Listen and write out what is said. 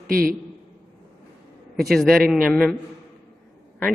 T, which is there in mm, and